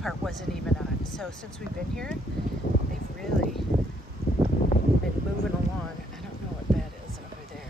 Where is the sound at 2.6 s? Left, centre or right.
Left.